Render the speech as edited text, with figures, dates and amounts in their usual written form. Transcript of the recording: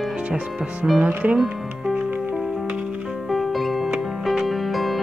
Сейчас посмотрим.